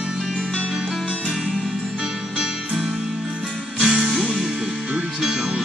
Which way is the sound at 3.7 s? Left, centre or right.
Centre.